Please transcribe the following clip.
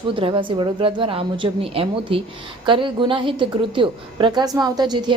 રહેવાસી વડોદરા દ્વારા આ મુજબની એમઓથી કરેલ ગુનાહિત કૃત્યો પ્રકાશમાં આવતા, જેથી.